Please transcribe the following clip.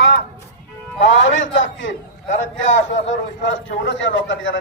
22 लागतील, कारण त्या आश्वासावर विश्वास ठेवूनच या लोकांनी त्यांना.